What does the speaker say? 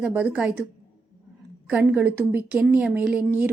ಬದುಕಾಯಿತು. ಕಣ್ಗಳು ತುಂಬಿ ಕೆನ್ನೆಯ ಮೇಲೆ ನೀರು.